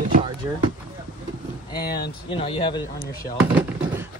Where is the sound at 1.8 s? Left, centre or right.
Left.